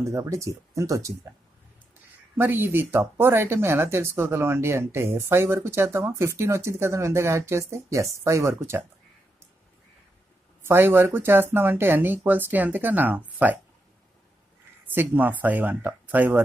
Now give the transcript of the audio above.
ఉంది కాబట్టి 0 ఇంత వచ్చింది. కానీ మరి ఇది తప్పో రైట్ మేము ఎలా తెలుసుకోగలం అండి అంటే 5 వరకు చేద్దామా? 15 వచ్చింది కదా నువ్వు ఇందాక యాడ్ చేస్తే, ఎస్ 5 వరకు చేద్దాం. 5 వరకు చేస్తున్నామంటే ఎన్ ఈక్వల్స్ టు ఎంతకన్నా 5, సిగ్మా 5 అంటాం. 5 వరకు.